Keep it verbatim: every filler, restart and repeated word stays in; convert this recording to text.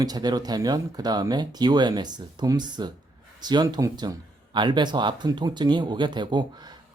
제대로 되면 그 다음에 DOMS, DOMS, 지연 통증, 알배서 아픈 통증이 오게 되고.